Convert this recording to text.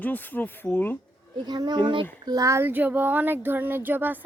অজস্র ফুল। এখানে অনেক লাল জবা, অনেক ধরনের জবা আছে।